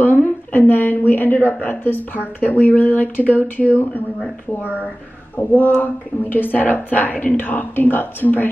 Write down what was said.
And then we ended up at this park that we really like to go to, and we went for a walk and we just sat outside and talked and got some fresh